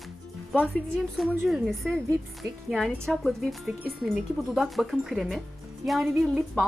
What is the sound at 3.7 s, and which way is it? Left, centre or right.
Speech, centre.